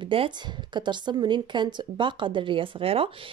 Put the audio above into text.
بدات كترسم منين كانت باقا دريه صغيرة.